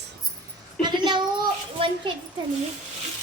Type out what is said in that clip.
ಅದು ನಾವು 1 ಕೆಜಿ ತಂದ್ವಿ.